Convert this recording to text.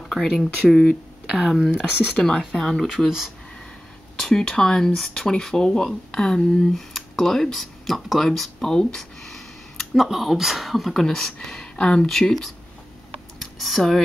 Upgrading to a system I found, which was 2 times 24 watt globes, not globes, bulbs, not bulbs, oh my goodness, tubes. So